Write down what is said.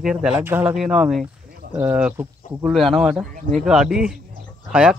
විදියට දැලක් ගහලා තියෙනවා මේ කුකුල්ලෝ යනවට. මේක අඩි 6ක්.